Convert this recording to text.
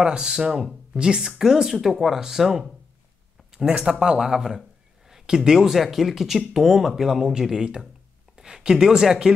Coração, descanse o teu coração nesta palavra, que Deus é aquele que te toma pela mão direita, que Deus é aquele